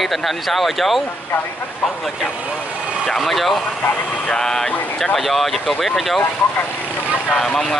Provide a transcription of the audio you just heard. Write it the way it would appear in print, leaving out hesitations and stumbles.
Tình hình sao rồi chú? Chậm. Chậm hả chú? Dạ, chắc là do dịch Covid hả chú? Mong.